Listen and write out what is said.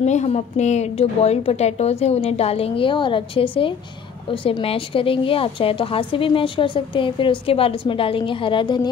में हम अपने जो बॉइल्ड पोटैटोज़ हैं उन्हें डालेंगे और अच्छे से उसे मैश करेंगे। आप चाहे तो हाथ से भी मैश कर सकते हैं। फिर उसके बाद उसमें डालेंगे हरा धनिया।